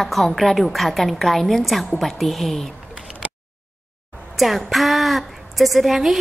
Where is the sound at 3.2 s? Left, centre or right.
Right.